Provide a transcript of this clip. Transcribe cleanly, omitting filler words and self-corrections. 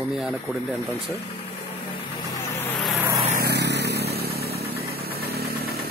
ആനക്കൂടിന്റെ entrance.